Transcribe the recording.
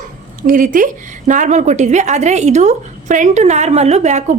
ಈ ರೀತಿ ನಾರ್ಮಲ್ ಕೊಟ್ಟಿದ್ವಿ. ಆದರೆ ಇದು front normal, back.